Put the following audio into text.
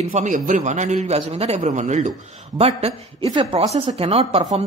Informing everyone and you will be assuming that everyone will do. But if a process cannot perform